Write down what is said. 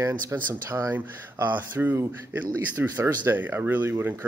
Spend some time through at least through Thursday. I really would encourage.